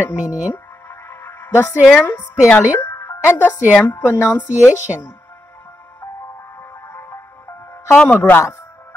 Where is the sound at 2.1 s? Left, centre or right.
Left.